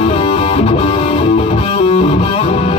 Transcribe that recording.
(no speech)